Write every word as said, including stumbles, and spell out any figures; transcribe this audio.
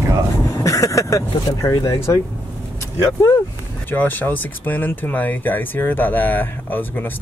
God. Got them hairy legs out. Yep. Woo! Josh, I was explaining to my guys here that uh, I was gonna